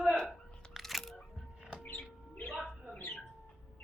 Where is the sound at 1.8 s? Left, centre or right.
Left.